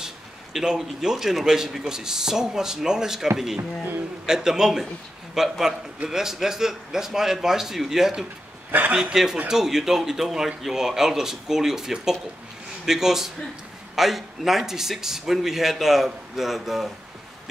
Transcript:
You know, in your generation, because it's so much knowledge coming in at the moment. But that's my advice to you. You have to be careful too. You don't want your elders to call you fiapoko, because 96, when we had the